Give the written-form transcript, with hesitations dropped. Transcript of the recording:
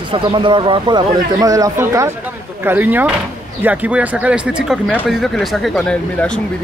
Está tomando la Coca-Cola por el tema del azúcar, cariño. Y aquí voy a sacar a este chico que me ha pedido que le saque con él. Mira, es un vídeo.